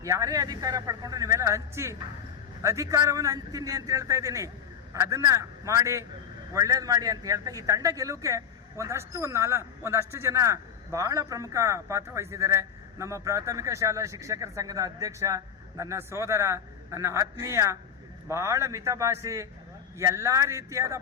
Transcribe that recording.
ಯಾರೇ ಅಧಿಕಾರ ಪಡ್ಕೊಂಡ್ರು ನೀವೆಲ್ಲ ಹಂಚಿ ಅಧಿಕಾರವನ್ನು ಹಂಚ್ತೀನಿ ಅಂತ ಹೇಳ್ತಾ ಇದ್ದೀನಿ. ಅದನ್ನ ಮಾಡಿ, ಒಳ್ಳೇದು ಮಾಡಿ ಅಂತ ಹೇಳ್ತಾ, ಈ ತಂಡ ಗೆಲುವಿಗೆ ಒಂದಷ್ಟು ಜನ ಬಹಳ ಪ್ರಮುಖ ಪಾತ್ರ ವಹಿಸಿದ್ದಾರೆ. ನಮ್ಮ ಪ್ರಾಥಮಿಕ ಶಾಲಾ ಶಿಕ್ಷಕರ ಸಂಘದ ಅಧ್ಯಕ್ಷ, ನನ್ನ ಸೋದರ, ನನ್ನ ಆತ್ಮೀಯ, ಬಹಳ ಮಿತಭಾಷಿ, ಎಲ್ಲ ರೀತಿಯಾದ.